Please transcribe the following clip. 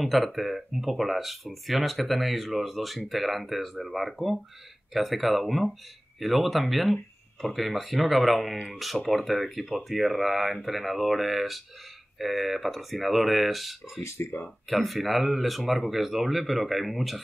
Preguntarte un poco las funciones que tenéis los dos integrantes del barco, que hace cada uno, y luego también, porque me imagino que habrá un soporte de equipo tierra, entrenadores, patrocinadores, logística. Que al final es un barco que es doble, pero que hay mucha